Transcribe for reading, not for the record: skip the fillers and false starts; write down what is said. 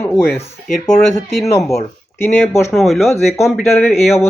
OS. এরপর রয়েছে 3 নম্বর। তিনে প্রশ্ন হইল যে কম্পিউটারের এই অবস্থা।